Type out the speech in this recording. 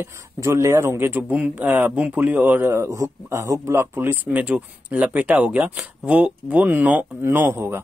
जो लेयर होंगे, जो बूम पुली और hook block police में जो लपेटा हो गया वो 9 होगा।